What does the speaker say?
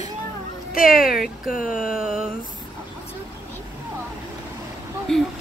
There it goes.